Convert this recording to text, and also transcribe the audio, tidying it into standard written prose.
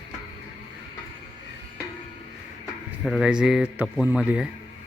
तर गाईज, हे तपोवनमध्ये आहे.